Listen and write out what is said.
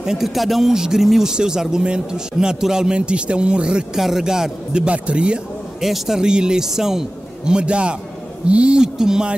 Em que cada um esgrimiu os seus argumentos. Naturalmente, isto é um recarregar de bateria. Esta reeleição me dá muito mais.